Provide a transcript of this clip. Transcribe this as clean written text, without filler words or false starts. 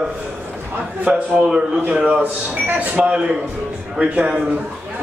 Fats Waller looking at us, smiling. We can.